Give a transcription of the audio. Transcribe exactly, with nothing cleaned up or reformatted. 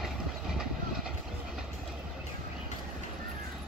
(no speech)